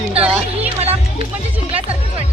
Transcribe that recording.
तरीही मला खूप म्हणजे जिंकल्यासारखंच वाटलं.